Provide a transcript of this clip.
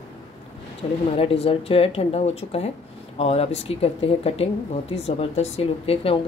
चलिए हमारा डिज़र्ट जो है ठंडा हो चुका है और अब इसकी करते हैं कटिंग। बहुत ही ज़बरदस्त से लुक देख रहे होंगे।